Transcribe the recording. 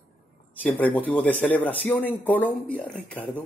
Siempre hay motivos de celebración en Colombia, Ricardo.